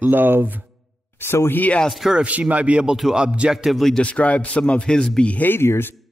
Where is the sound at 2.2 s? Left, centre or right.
Right.